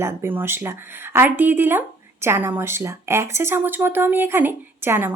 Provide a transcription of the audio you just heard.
লাগবে মশলা। আর দিয়ে দিলাম চানা মশলা, 1 চা চামচ মতো আমি এখানে চানা।